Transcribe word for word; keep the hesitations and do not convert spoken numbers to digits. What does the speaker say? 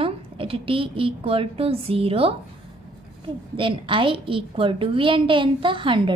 At t equal to zero, then I equal to V అంటే ఎంత? Hundred.